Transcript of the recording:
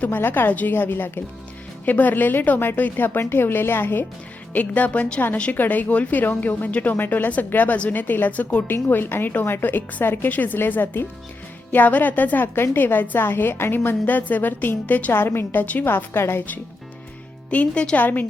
तुम्हाला काळजी घ्यावी लागेल. हे भरलेले टोमॅटो इथे आपण ठेवलेले आहे. एकदा आपण छान अशी कढई गोल फिरवून घेऊ, म्हणजे टोमॅटोला सगळ्या बाजूने तेलाचं कोटिंग होईल आणि टोमॅटो एकसारखे शिजले जातील. यावर आता झाकण ठेवायचं आहे आणि मंद आचेवर 3 ते 4 मिनिटाची वाफ काढायची. 3 ते 4 मिनिटां.